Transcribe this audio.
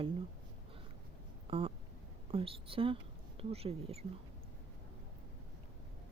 А ось це дуже вірно.